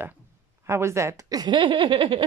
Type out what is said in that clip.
How was that?